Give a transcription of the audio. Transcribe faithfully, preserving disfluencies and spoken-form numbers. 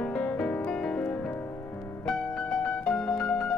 (no speech)